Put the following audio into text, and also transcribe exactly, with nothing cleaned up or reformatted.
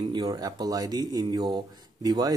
Your Apple I D in your device.